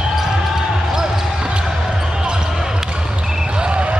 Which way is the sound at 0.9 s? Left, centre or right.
Centre.